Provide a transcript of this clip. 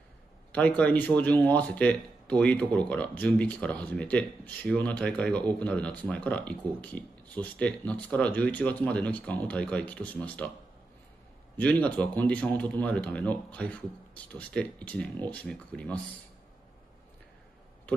大会に照準を合わせて、遠いところから準備期から始めて、主要な大会が多くなる夏前から移行期、そして夏から11月までの期間を大会期としました。12月はコンディションを整えるための回復期として1年を締めくくります。ト